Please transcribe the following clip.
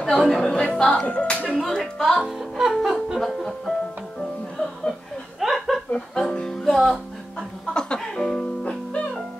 Non, ne mourrez pas, ne mourrez pas. Non.